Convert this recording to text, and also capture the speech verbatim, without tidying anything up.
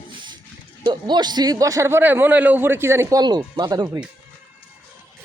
তো বসছি, বসার পরে মনে হলো উপরে কি জানি পড়লো মাথার উপরে।